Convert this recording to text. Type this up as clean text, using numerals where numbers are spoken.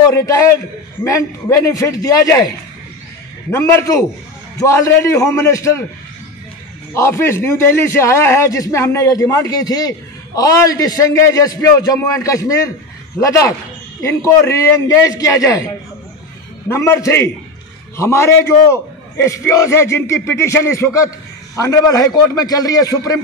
Retirement benefit दिया जाए। Number 2, जो already home minister office New Delhi से आया है, जिसमें हमने ये डिमांड की थी, all disengaged SPO Jammu and Kashmir Ladakh, इनको री एंगेज किया जाए। नंबर 3, हमारे जो एसपीओ है जिनकी पिटीशन इस वक्त honourable high court में चल रही है, सुप्रीम।